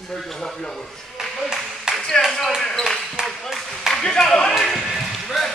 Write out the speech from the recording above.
Gonna help you out with. Get your ass out there. Get out.